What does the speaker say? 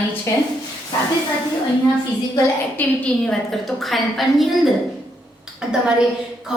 છે. સાથે સાથે અહીંયા ફિઝિકલ એક્ટિવિટીની વાત કરીએ તો ખાનપાનની અંદર તમારે.